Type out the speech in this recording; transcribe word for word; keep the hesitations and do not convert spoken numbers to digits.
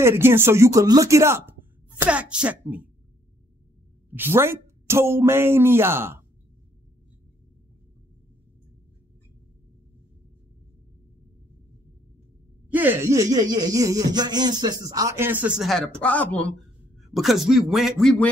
It again so you can look it up. Fact check me. Drapetomania. Yeah, yeah, yeah, yeah, yeah, yeah. Your ancestors, our ancestors had a problem because we went, we went.